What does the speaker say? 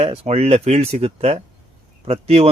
ಒಳ್ಳೆ ಫೀಲ್ಡ್ ಸಿಗುತ್ತೆ. ಪ್ರತಿ.